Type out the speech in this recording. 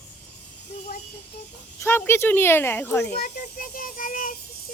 2 বছর থেকে। সব কিছু নিয়ে নেয় ঘরে। 2 বছর থেকে এখানে এসেছি।